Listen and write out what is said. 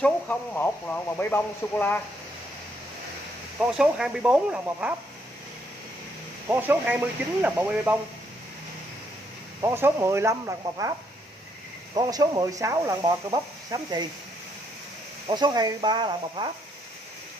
Số 01 là bò bê bông sô cô la. Con số 24 là bò Pháp. Con số 29 là bò bê bông. Con số 15 là bò Pháp. Con số 16 là bò cơ bắp xám chì. Con số 23 là bò Pháp.